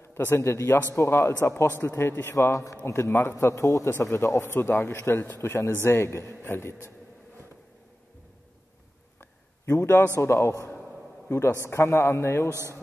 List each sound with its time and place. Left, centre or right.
0.0 s a man's voice: left
2.3 s a man's voice: left
2.8 s a man's voice: left
4.0 s a man's voice: left
5.4 s a man's voice: left
9.2 s a sound: left
10.1 s a man's voice: left
12.4 s speech: right